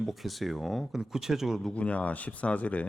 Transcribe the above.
정복했어요. 근데 구체적으로 누구냐? 14절에.